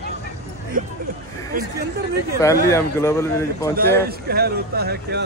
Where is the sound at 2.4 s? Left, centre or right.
Centre.